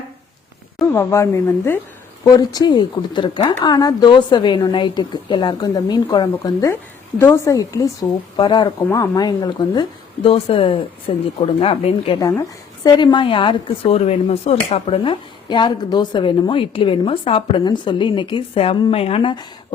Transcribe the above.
வவ்வால் மீன் வந்து பொரிச்சு கொடுத்துருக்கேன். ஆனால் தோசை வேணும் நைட்டுக்கு எல்லாருக்கும். இந்த மீன் குழம்புக்கு வந்து தோசை இட்லி சூப்பராக இருக்குமா, அம்மா எங்களுக்கு வந்து தோசை செஞ்சு கொடுங்க அப்படின்னு கேட்டாங்க. சரிம்மா, யாருக்கு சோறு வேணுமோ சோறு சாப்பிடுங்க, யாருக்கு தோசை வேணுமோ இட்லி வேணுமோ சாப்பிடுங்கன்னு சொல்லி இன்னைக்கு செம்மையான.